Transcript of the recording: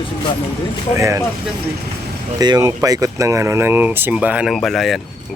Ayan. Ito yung paikot ng ano ng simbahan ng Balayan.